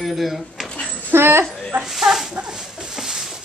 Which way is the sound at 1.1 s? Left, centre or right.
Right.